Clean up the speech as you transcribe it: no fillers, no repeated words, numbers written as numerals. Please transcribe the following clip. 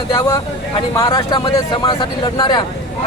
द्यावं आणि महाराष्ट्रामध्ये समाजासाठी लढणाऱ्या.